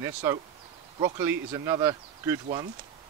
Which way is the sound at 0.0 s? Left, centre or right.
Centre.